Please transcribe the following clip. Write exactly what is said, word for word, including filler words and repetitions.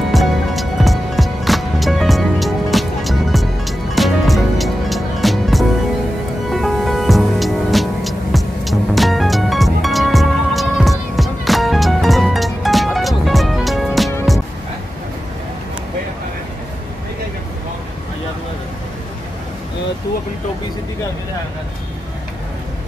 तू अपनी टोपी सीधी करके।